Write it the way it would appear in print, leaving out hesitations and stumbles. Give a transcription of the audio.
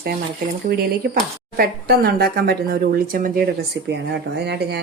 മറക്കില്ല. നമുക്ക് വീഡിയോയിലേക്ക് പോകാം. പെട്ടെന്ന് ഉണ്ടാക്കാൻ പറ്റുന്ന ഒരു ഉള്ളിച്ചമ്മന്തിയുടെ റെസിപ്പിയാണ് കേട്ടോ. അതിനായിട്ട് ഞാൻ